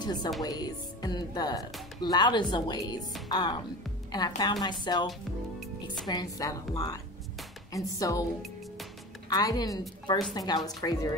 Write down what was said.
Of ways, in the loudest of ways. And I found myself experiencing that a lot. And so I didn't first think I was crazy.